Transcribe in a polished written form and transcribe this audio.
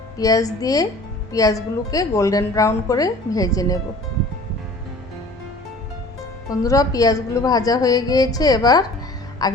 পেঁয়াজ দিয়ে পেঁয়াজগুলোকে গোল্ডেন ব্রাউন করে ভেজে নেব। বন্ধুরা, পেঁয়াজগুলো ভাজা হয়ে গিয়েছে। এবার আগে